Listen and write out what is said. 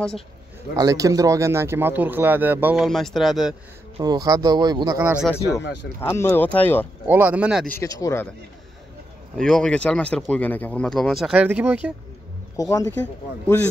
Hozir. Hali kimdir olgandan keyin motor qiladi, bak almashtiradi, ходовой bunaqa narsasi yo'q. Hamma yo'q tayyor. Oladi, minadi, ishga chiqaveradi. Yog'igacha almashtirib qo'ygan ekan, hurmatli obunachilar. Qayerdiki bu aka? Qo'qonniki? O'zingiz.